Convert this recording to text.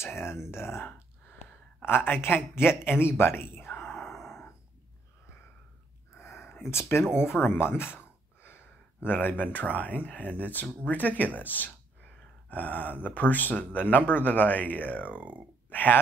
And I can't get anybody. It's been over a month that I've been trying, and it's ridiculous. The number that I had.